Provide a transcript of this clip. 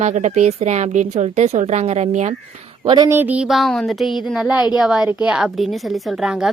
கிட்ட பேசுகிறேன் அப்படின்னு சொல்லிட்டு சொல்கிறாங்க ரம்யா. உடனே தீபா வந்துட்டு இது நல்ல ஐடியாவாக இருக்கே அப்படின்னு சொல்லி சொல்கிறாங்க.